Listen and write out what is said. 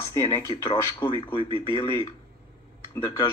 Kasnije neki troškovi koji bi bili, da kažem,